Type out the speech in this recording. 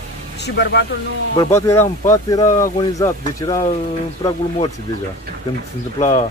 Și bărbatul nu... Bărbatul era în pat, era agonizat, deci era în pragul morții deja, când se întâmpla.